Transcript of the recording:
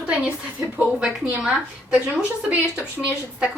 Tutaj niestety połówek nie ma, także muszę sobie jeszcze przymierzyć taką.